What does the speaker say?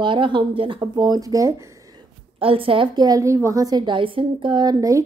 दोबारा हम जनाब पहुंच गए अलसैफ गैलरी। वहाँ से डाइसन का नई